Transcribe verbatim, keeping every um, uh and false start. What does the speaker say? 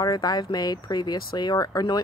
That I've made previously, or, or